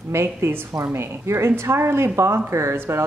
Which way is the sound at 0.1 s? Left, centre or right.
Right.